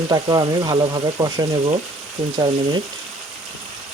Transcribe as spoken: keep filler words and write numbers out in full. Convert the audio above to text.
এটাকেও আমি ভালোভাবে কষে নেব তিন চার মিনিট।